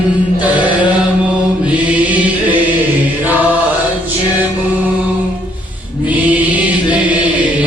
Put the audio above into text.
నిరంతరము మీదే రాజ్యము, మీదే.